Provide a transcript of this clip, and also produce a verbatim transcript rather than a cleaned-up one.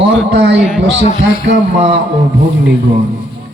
পর্দায় বসে থাকা মা ও ভগ্নীগণ।